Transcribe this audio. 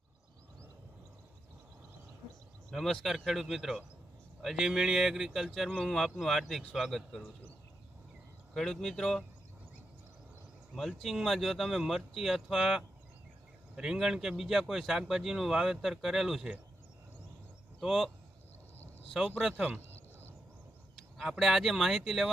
નમસ્કાર ખેડૂત મિત્રો, અજય મેણીયા એગ્રીકલ્ચરમાં હું આપનું હાર્દિક સ્વાગત કરું છું. ખેડૂત મિત્રો, મલ્ચિંગમાં જો તમે મરચી અથવા રીંગણ કે બીજા કોઈ શાકભાજીનું વાવેતર કરેલું છે તો સૌપ્રથમ આપણે આજે માહિતી લેવા.